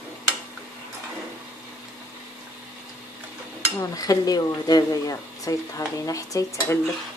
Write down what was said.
ونخليوه دابا تيطهى لينا حتى يتعلك.